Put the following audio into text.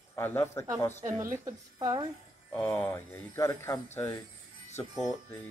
I love the costume. And the leopard safari? Oh, yeah, you've got to come to support the